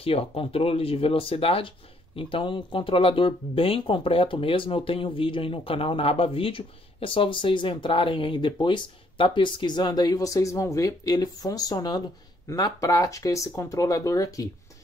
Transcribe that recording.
Aqui, ó, controle de velocidade. Então, um controlador bem completo mesmo. Eu tenho vídeo aí no canal na aba vídeo. É só vocês entrarem aí depois, tá pesquisando aí, vocês vão ver ele funcionando na prática, esse controlador aqui.